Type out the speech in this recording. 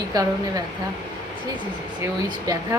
কারণে ব্যথা, ছি ছি ছি ছি, ওই ব্যথা।